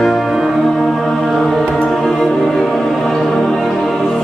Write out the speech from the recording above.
(no speech)